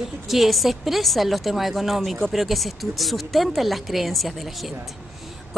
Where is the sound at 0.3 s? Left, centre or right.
Centre.